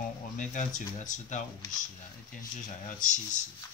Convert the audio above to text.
欧米伽9要吃到50啊，一天至少要70。